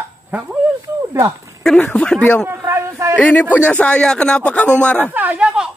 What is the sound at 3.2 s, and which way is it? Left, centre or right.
Speech, centre.